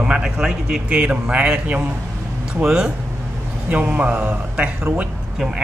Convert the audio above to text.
ម៉ាត់ឲ្យខ្លីគឺជាកេរដំណែលដែលខ្ញុំធ្វើខ្ញុំតេស្តរួចខ្ញុំ។